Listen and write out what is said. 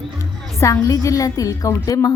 सांगली जिल्ह्यातील कवठे.